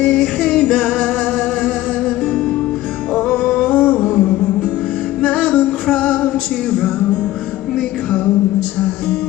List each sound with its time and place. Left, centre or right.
0.0 s music: left
3.6 s music: left